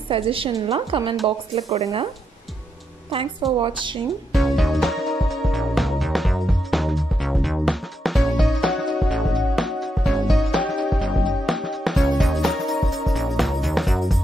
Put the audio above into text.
சஜஷன்லாம் comment பாக்ஸில் கொடுங்க. Thanks for வாட்சிங்.